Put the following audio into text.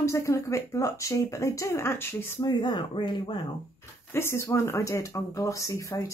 Sometimes they can look a bit blotchy, but they do actually smooth out really well. This is one I did on glossy photo